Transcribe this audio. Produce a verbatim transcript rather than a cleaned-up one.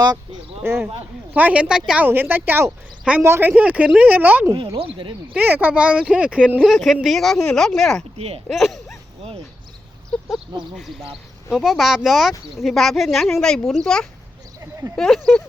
อกเออพอเห็นตาเจ้า เห็นตาเจ้า ให้บอกให้ฮือขึ้นฮือลง เออลงจะได้หนึ่ง ที่คอยบอกว่าฮือขึ้นฮือขึ้นดีก็ฮือลงเนี่ยล่ะ เตี้ยโอ้ยน้องนุ่งสิบาป เออบ่บาปดอกสิบาปเฮ็ดหยังยังได้บุญตัว